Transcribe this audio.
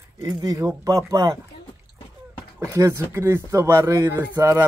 Y dijo, papá, Jesucristo va a regresar a